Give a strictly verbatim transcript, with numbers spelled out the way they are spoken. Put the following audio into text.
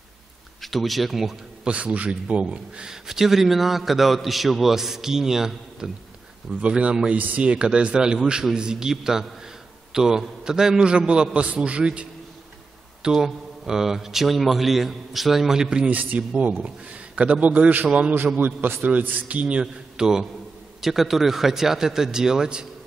Чтобы человек мог послужить Богу. В те времена, когда вот еще была скиния, во времена Моисея, когда Израиль вышел из Египта, то тогда им нужно было послужить то, чем они могли, что они могли принести Богу. Когда Бог говорит, что вам нужно будет построить скинию, то те, которые хотят это делать,